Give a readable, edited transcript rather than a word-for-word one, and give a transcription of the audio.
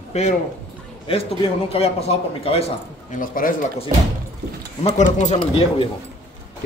Pero esto, viejo, nunca había pasado por mi cabeza en las paredes de la cocina. No me acuerdo cómo se llama el viejo, viejo.